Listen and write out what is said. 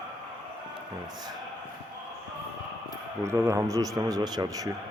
Evet. Burada da Hamza ustamız var, çalışıyor.